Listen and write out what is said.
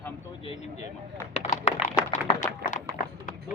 थांबतो. जय हिंद, जय महाराष्ट्र.